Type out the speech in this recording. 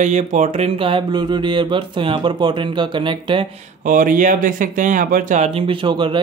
ये पोर्ट्रिन का है ब्लूटूथ ईयरबड्स, तो यहाँ पर पोर्ट्रिन का कनेक्ट है और ये आप देख सकते हैं यहाँ पर चार्जिंग भी शो कर रहा है।